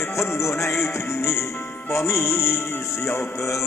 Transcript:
คนอยู่ในถิ่นนี้บ่มีเสี่ยวเกิง